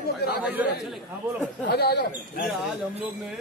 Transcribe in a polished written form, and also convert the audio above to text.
आज हम लोग ने।